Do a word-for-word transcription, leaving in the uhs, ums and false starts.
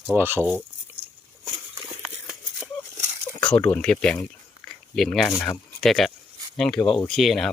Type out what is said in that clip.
เพราะว่าเขา เขาโดนเพลี้ยแป้ง เล่นงานนะครับ แต่ก็ยังถือว่าโอเคนะครับ